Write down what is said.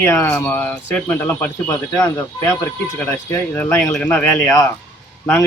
Statement எல்லாம் படித்து பார்த்துட்டு அந்த பேப்பரை கீச்சு கடாச்சிட்டு, இதெல்லாம் எங்களுக்கு என்ன வேலையா, நாங்கள்.